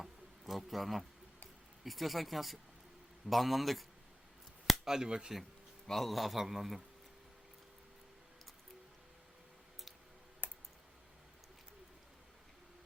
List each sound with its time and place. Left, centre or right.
0.0 s insect: centre
1.8 s a man's voice: centre
4.9 s speech: centre
5.9 s a man's voice: centre
10.4 s clicking: left